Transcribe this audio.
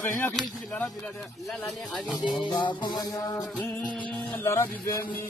Bɛ n hakili jigin Larabi la dɛ. Lala ni Abi de. Larabi bɛ min?